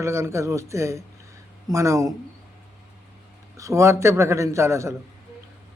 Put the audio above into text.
కనుక చూస్తే మనం సువార్తే ప్రకటించాలి అసలు.